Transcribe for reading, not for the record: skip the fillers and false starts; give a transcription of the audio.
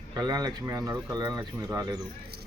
కళ్యాణ లక్ష్మి అన్నాడు, కళ్యాణ లక్ష్మి రాలేదు.